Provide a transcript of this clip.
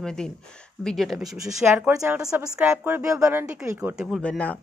দিন। ভিডিওটা বেশি বেশি শেয়ার করে চ্যানেলটা সাবস্ক্রাইব করে বেল বাটনটি ক্লিক করতে ভুলবেন না।